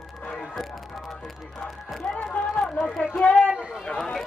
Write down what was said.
¿Quiénes son los que quieren?